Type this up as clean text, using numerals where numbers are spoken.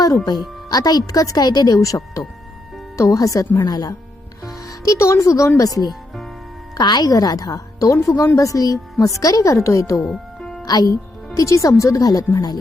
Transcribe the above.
रुपये, आता इतकंच काय ते देऊ शकतो, तो हसत म्हणाला. ती तोंड फुगवून बसली. काय ग राधा, तोंड फुगवून बसली, मस्करी करतोय तो, आई तिची समजूत घालत म्हणाली.